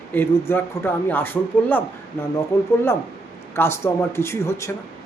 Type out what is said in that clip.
এই রুদ্রাক্ষটা আমি আসল পড়লাম না নকল পড়লাম, কাজ তো আমার কিছুই হচ্ছে না।